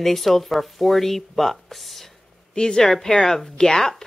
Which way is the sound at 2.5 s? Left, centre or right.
Left.